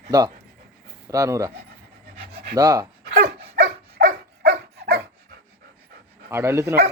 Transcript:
దా రా, నువ్వు రా, దా. ఆడ అల్లుతున్నాడు.